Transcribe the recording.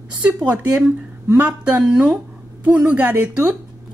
Sipòte m, map tann nou pou nou gade tout.